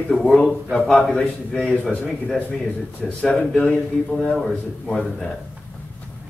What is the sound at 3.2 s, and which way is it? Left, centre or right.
A man's voice, centre.